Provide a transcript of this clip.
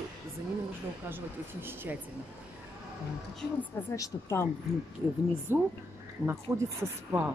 За ними нужно ухаживать очень тщательно. Хочу вам сказать, что там внизу находится спа.